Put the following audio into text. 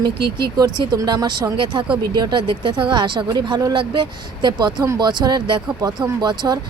আমি কি কি করছি তোমরা আমার সঙ্গে থাকো, ভিডিওটা দেখতে থাকো, আশা করি ভালো লাগবে। তো প্রথম বছরের দেখো, প্রথম বছর।